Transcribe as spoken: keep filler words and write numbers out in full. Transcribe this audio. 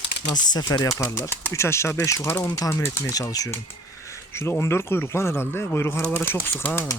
Nasıl sefer yaparlar? üç aşağı beş yukarı onu tahmin etmeye çalışıyorum. Şurada on dört kuyruk lan herhalde. Kuyruk araları çok sık ha.